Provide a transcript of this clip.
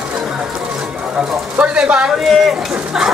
ソリ先輩。